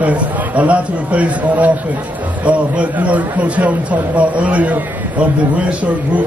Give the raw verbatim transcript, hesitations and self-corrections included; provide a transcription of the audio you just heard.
A lot to replace on offense. Uh, but you heard Coach Helton talk about earlier of the red shirt group.